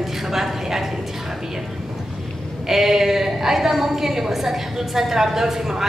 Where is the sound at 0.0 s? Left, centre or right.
Centre.